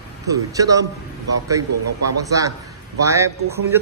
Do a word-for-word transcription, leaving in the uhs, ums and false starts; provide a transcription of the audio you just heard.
Thử chất âm vào kênh của Ngọc Quang Bắc Giang. Và em cũng không nhất.